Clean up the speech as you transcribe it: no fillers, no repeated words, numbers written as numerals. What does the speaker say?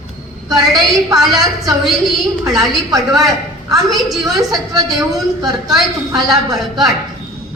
करडई, पालक, चवळीही म्हणाली पडवळ, आम्ही जीवनसत्व देऊन करतोय तुम्हाला बळकट.